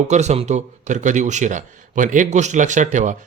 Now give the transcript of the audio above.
लवकर संपतो तर कधी उशिरा. पण एक गोष्ट लक्षात ठेवा.